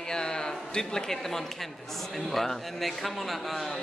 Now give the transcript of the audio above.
duplicate them on canvas, and they come on a